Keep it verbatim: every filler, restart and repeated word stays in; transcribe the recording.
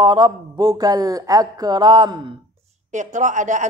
Rabbukal akram. Iqra ada.